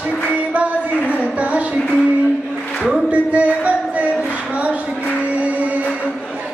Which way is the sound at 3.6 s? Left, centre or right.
Right.